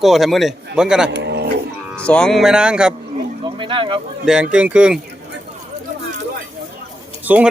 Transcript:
โก้แถมมือนี่เบิ้งกันนะ สองแม่นางครับ สองไม่นั่งครับ แดงจึงครึ่ง สูง